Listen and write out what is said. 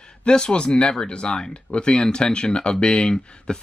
This was never designed with the intention of being the